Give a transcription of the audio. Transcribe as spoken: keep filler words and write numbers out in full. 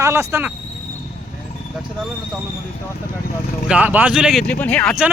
आला असताना. लक्षात आलं ना चालू मध्ये, तेव्हा तर गाडी बाजूला गा बाजूला घेतली, पण हे अचानक.